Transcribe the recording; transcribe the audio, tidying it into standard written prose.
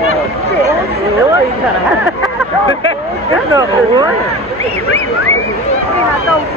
It's number one.